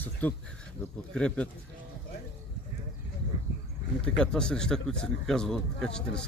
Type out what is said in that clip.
Са тук, да подкрепят. И така, това са неща, които съм ми казвал, така че да не съм.